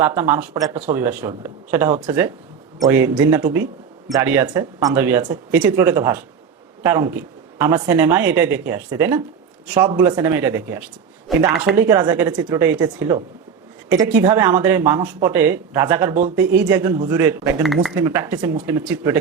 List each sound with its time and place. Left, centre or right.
0.0 s speech: centre
11.8 s speech: centre